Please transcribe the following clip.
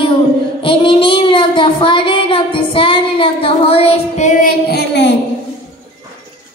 You. In the name of the Father, and of the Son, and of the Holy Spirit. Amen.